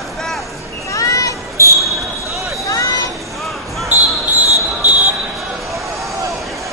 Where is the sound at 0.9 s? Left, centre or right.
Left.